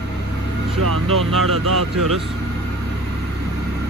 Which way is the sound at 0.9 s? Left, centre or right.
Right.